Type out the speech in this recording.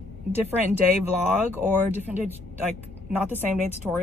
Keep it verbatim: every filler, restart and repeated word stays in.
Different day vlog or different day, like not the same day tutorial.